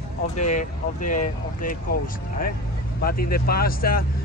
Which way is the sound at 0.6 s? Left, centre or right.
Left.